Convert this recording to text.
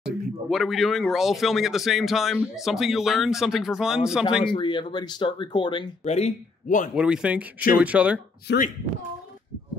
What are we doing? We're all filming at the same time. Something you learn, something for fun, something. Three, everybody start recording. Ready? One. What do we think? Show each other. 3.